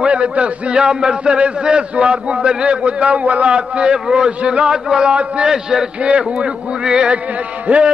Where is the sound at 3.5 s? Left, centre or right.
Right.